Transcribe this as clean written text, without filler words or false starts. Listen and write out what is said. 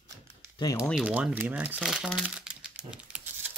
Dang, only one VMAX so far?